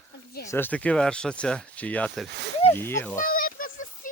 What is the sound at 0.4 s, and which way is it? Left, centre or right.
Speech, left.